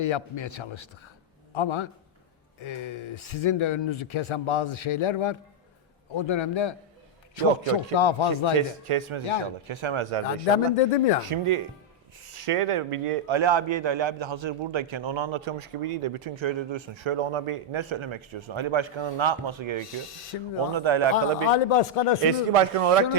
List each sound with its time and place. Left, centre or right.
0.0 s speech: left
8.5 s a man's voice: right
10.8 s speech: left
11.2 s a man's voice: right
21.4 s speech: left
22.3 s a man's voice: right